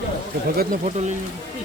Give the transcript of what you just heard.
ભગતનો photo લઈ.